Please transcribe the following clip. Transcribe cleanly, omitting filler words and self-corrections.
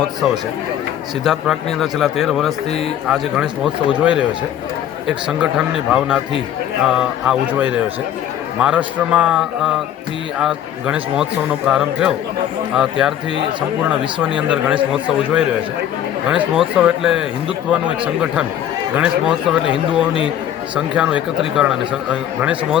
મહોત્સવ છે. સિદ્ધાર્થ પાર્કની અંદર છેલ્લા 13 વર્ષથી આ જે ગણેશ મહોત્સવ ઉજવાઈ રહ્યો છે, એક સંગઠનની ભાવનાથી આ ઉજવાઈ રહ્યો છે. મહારાષ્ટ્રમાં થી આ ગણેશ મહોત્સવનો પ્રારંભ થયો ત્યારથી સંપૂર્ણ વિશ્વની અંદર ગણેશ મહોત્સવ ઉજવાઈ રહ્યો છે. ગણેશ મહોત્સવ એટલે હિન્દુત્વનું એક સંગઠન. ગણેશ મહોત્સવ એટલે હિન્દુઓની સંખ્યાનું એકત્રીકરણ અને ગણેશ મહોત્સવ.